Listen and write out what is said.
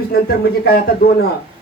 नंतर म्हणजे काय, आता दोन.